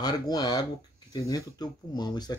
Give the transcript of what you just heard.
Argon é água que tem dentro do teu pulmão. Isso